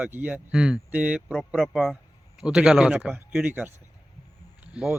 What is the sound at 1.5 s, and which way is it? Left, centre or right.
Speech, centre.